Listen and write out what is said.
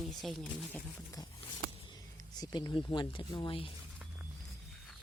ใส่หยังเนาะจ้ะเนาะ เพิ่นก็สิเป็นห้วนๆ จักหน่อย